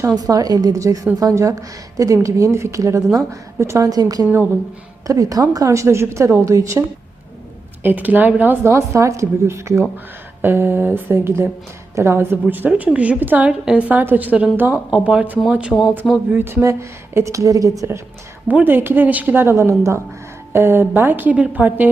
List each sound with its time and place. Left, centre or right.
0.3 s a woman's voice: right
3.8 s a woman's voice: right
7.8 s a woman's voice: right
8.6 s a woman's voice: right
10.4 s a woman's voice: right
14.8 s a woman's voice: centre
16.3 s speech: right
17.2 s a woman's voice: right
18.4 s a woman's voice: right